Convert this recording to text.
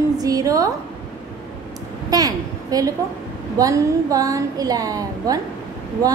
0 10। फिर लिखो 1 1 11।